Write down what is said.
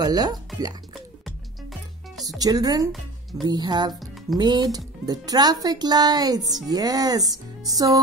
Color black. So children, we have made the traffic lights. Yes. So